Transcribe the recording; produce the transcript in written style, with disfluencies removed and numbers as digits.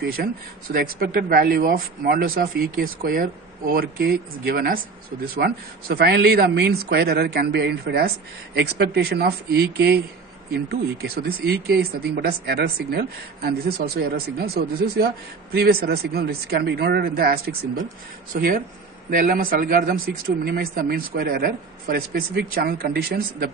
Equation. So the expected value of modulus of ek square over k is given as, so this one. So finally the mean square error can be identified as expectation of ek into ek. So this ek is nothing but as error signal, and this is also error signal. So this is your previous error signal which can be denoted in the asterisk symbol. So here the LMS algorithm seeks to minimize the mean square error for a specific channel conditions. The